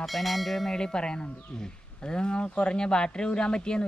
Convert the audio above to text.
40,000 രൂപ മേളിൽ പറയാനുണ്ട്. അത് കുറഞ്ഞ ബാറ്ററി ഊരാൻ പറ്റിയെന്ന്.